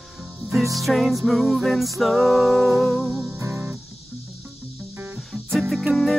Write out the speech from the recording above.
This train's moving slow. Tippecanoe.